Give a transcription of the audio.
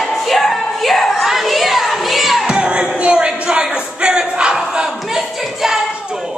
I'm here, I'm here, I'm here, I'm here! Very boring, draw your spirits out of them! Mr. Danforth! Door.